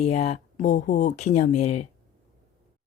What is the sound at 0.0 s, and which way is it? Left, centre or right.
A woman's voice, left.